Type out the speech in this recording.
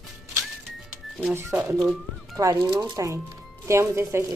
Acho que só do clarinho não tem. Temos esse aqui.